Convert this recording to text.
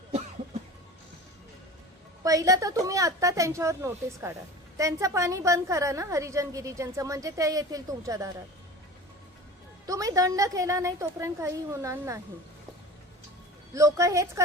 पहिलं तर तुम्ही आत्ता त्यांच्यावर नोटीस काढा, त्यांचं पाणी बंद करा ना हरिजन गिरिजनचं, म्हणजे ते येतील तुमच्या दारात. तुम्ही दंड केला नाही तोपर्यंत काही होणार नाही. लोक हेच.